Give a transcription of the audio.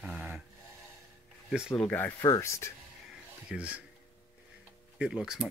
this little guy first, because it looks much